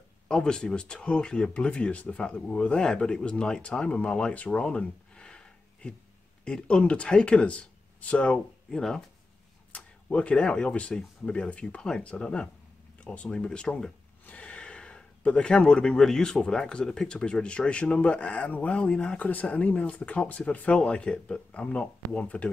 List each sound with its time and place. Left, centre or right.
0.3 s speech: centre
4.5 s a sound: centre
6.4 s speech: centre
8.6 s speech: centre
10.0 s speech: left
13.3 s speech: centre